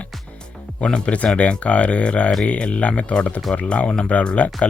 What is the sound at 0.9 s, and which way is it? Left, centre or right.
Speech, left.